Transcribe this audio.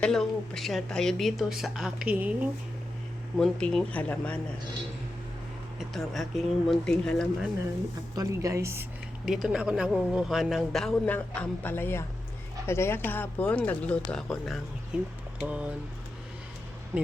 Hello, pasyal tayo dito sa aking munting halamanan. Ito ang aking munting halamanan. Actually guys, dito na ako nangunguha ng dahon ng ampalaya. Kagaya kahapon, nagluto ako ng hipon.